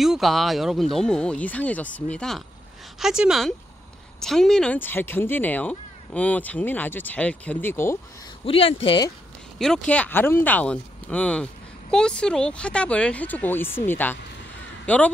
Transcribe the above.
기후가 여러분 너무 이상해졌습니다. 하지만 장미는 잘 견디네요. 장미는 아주 잘 견디고 우리한테 이렇게 아름다운 꽃으로 화답을 해주고 있습니다. 여러분.